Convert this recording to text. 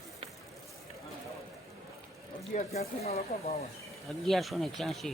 1186માં લખો ભાવ. 1186.